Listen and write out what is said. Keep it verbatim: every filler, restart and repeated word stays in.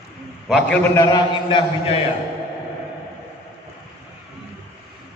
Wakil Bendahara Indah Wijaya.